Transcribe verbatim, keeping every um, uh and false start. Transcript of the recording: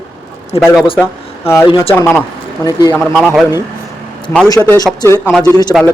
এই বাইরের অবস্থা। আহ, ইনি হচ্ছে আমার মামা, মানে কি আমার মামা হয় উনি। মালয়েশিয়াতে সবচেয়ে আমার যে জিনিসটা ভালো।